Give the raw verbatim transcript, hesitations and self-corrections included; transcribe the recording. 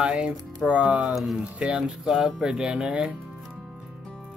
From Sam's Club for dinner.